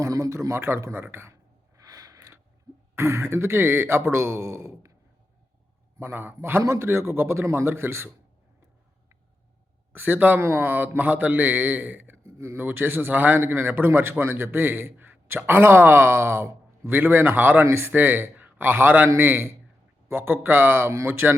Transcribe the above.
హనుమంతుడు మాట్లాడుకున్నారట. ఇందుకే అప్పుడు మన హనుమంతుడి యొక్క గొప్పతనం అందరికీ తెలుసు. సీతా మహాతల్లి నువ్వు చేసిన సహాయానికి నేను ఎప్పటికీ మర్చిపోనని చెప్పి చాలా విలువైన హారాన్ని ఇస్తే ఆ హారాన్ని ఒక్కొక్క ముత్యాన్ని.